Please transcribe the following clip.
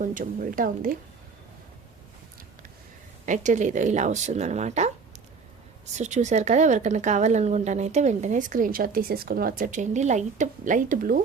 కొంచెం ఉల్టా ఉంది యాక్చువల్లీ, ఇది ఇలా వస్తుందన్నమాట. సో చూసారు కదా, ఎవరికైనా కావాలనుకుంటానైతే వెంటనే స్క్రీన్ షాట్ తీసేసుకొని వాట్సాప్ చేయండి. Light light blue.